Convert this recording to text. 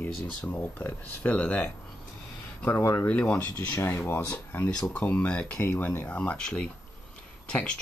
Using some all-purpose filler there. But what I really wanted to show you was, and this will come key when I'm actually texturing.